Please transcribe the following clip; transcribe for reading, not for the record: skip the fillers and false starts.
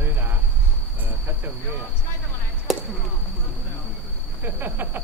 いな。キャッチャーうめえや。